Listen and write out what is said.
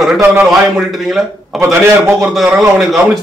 ரெண்டாவது நாள் வாய மூடிட்டு இருக்கீங்களா? அப்ப தனியார் போக்குவரத்துக்காரங்களும் அவனை கவனிச்சு.